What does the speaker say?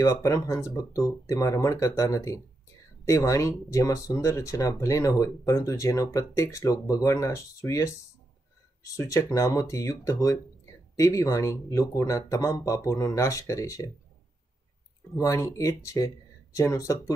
તેવા પરમહંસ ભક્તો તેમાં રમણ કરતા નથી. તે વાણી જેમાં સુંદર રચના ભલે ન હોય, પરંતુ જેનો પ્રત્યેક શ્લોક ભગવાનના સુયશ સૂચક નામોથી યુક્ત હોય, તેવી વાણી લોકોના તમામ પાપોનો નાશ કરે છે. વાણી એ જ છે જેનો સત્પુરુષ.